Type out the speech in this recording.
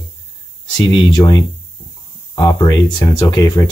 CV joint operates and it's okay for it.